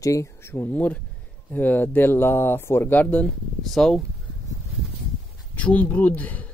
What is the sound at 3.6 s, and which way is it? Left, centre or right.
Speech, centre.